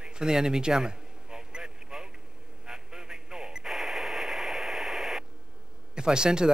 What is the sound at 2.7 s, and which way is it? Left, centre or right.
Radio, centre.